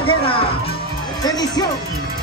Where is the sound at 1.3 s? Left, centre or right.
Centre.